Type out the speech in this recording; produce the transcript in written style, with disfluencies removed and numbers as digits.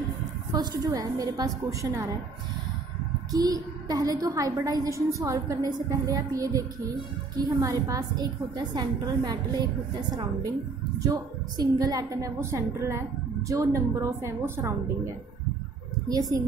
First जो है मेरे पास क्वेश्चन आ रहा है कि पहले तो हाइब्रिडाइजेशन सॉल्व करने से पहले आप ये देखें कि हमारे पास एक होता है सेंट्रल मेटल, एक होता है सराउंडिंग। जो सिंगल एटम है वो सेंट्रल है, जो नंबर ऑफ है वो सराउंडिंग है। ये सिंगल।